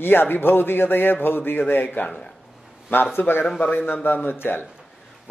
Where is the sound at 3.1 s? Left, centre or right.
Left.